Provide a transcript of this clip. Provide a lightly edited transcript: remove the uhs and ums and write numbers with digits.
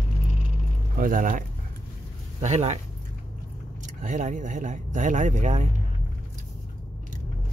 Thôi giả lái. Giả hết lái. Giả hết lái đi, giả hết lái. Giả hết lái để về ga đi.